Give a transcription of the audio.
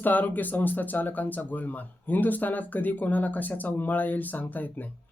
आरोग्य संस्था चालकांचा गोलमाल. हिंदुस्थानात कधी कोणाला कशाचा उमाळा येईल सांगता येत नाही.